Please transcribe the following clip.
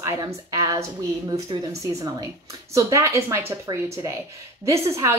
items as we move through them seasonally. So that is my tip for you today. This is how